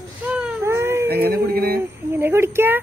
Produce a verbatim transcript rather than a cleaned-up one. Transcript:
എങ്ങനെ കുടിക്കണേ? എങ്ങനെ കുടിക്കാ?